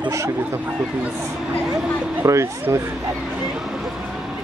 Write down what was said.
Душили там кто-то из правительственных.